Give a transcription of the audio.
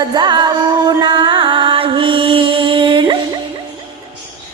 जाऊ नाही.